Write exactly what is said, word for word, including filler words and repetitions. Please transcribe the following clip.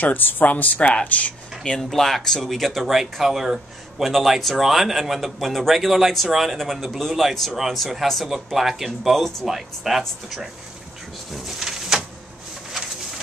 Shirts from scratch in black so that we get the right color when the lights are on and when the when the regular lights are on and then when the blue lights are on, so it has to look black in both lights. That's the trick. Interesting.